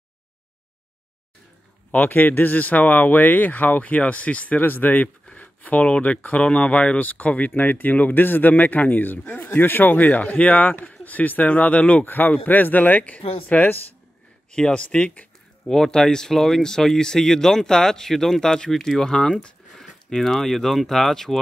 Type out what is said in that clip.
Okay, this is our way, how here sisters, they follow the coronavirus COVID-19. Look, this is the mechanism. You show here, here, sister and brother, look, how you press the leg, press, here stick, water is flowing. So you see, you don't touch with your hand, you know, you don't touch.